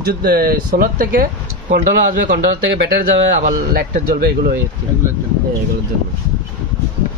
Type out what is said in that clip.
Solar থেকে controller আসবে, controller থেকে ব্যাটারি যাবে, আবার লাইটটা জ্বলবে, এগুলো আর কি। এগুলোর জন্য। হ্যাঁ, এগুলোর জন্য।